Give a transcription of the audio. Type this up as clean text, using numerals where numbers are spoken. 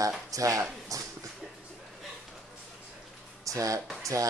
Tap, tap, tap.